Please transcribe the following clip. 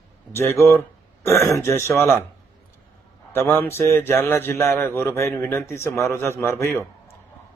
जय गोर, जय सेवालाल। तमाम से जालना जिल्हा गोरभाईन विनंती छ, मारो जाच मार भाईयो।